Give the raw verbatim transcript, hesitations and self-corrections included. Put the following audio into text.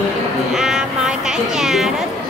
À, mời cả nhà đến.